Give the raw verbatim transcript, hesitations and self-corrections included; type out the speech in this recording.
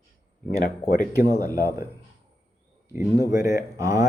ഇങ്ങനെ കുരയ്ക്കുന്നതല്ലാതെ ഇന്ന് വരെ ആ.